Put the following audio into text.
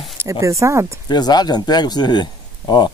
É pesado? Pesado, gente. Pega pra você ver. Ó.